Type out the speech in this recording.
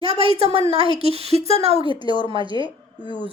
ह्या बाईचं म्हणणं आहे की हिचं नाव घेतल्यावर माझे व्ह्यूज.